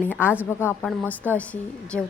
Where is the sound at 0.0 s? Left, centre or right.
Centre.